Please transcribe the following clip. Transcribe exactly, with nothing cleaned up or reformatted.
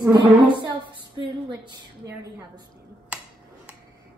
Get yourself a spoon, which we already have a spoon.